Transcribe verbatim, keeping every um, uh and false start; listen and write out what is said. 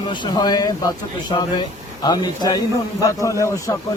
মানুষ হয়ে বাঁচুক সবে। আমি চাই নুন ভাত হলেও সকল।